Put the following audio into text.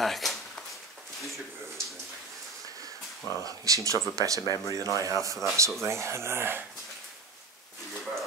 Back. You should be able to. Well, he seems to have a better memory than I have for that sort of thing. And, You go back.